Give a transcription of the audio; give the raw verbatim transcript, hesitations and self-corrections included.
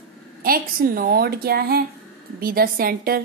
X naught क्या है? Be the center.